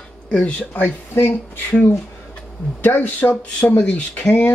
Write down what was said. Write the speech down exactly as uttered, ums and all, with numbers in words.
Is, I think, to dice up some of these cans.